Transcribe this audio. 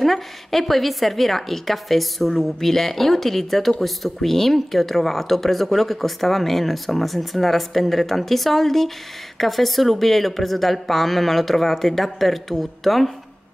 E poi vi servirà il caffè solubile. Io ho utilizzato questo qui che ho trovato, ho preso quello che costava meno, insomma, senza andare a spendere tanti soldi. Caffè solubile l'ho preso dal PAM, ma lo trovate dappertutto.